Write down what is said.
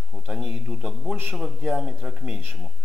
Вот они идут от большего диаметра к меньшему.